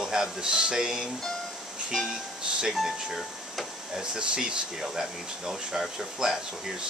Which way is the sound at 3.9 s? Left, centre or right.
Centre.